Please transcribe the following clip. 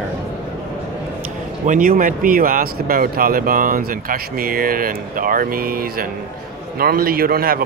When you met me, you asked about Talibans and Kashmir and the armies, and normally you don't have a